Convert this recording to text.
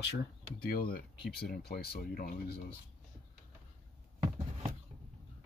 Washer deal that keeps it in place so you don't lose those.